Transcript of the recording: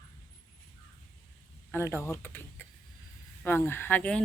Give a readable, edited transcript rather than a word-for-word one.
நல்லா dark pink. வாங்க, again.